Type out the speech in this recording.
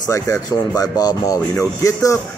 It's like that song by Bob Marley, you know, get up,